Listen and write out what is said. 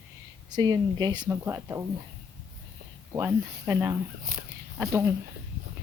So yun guys, magkuha ta og kuan kanang atong.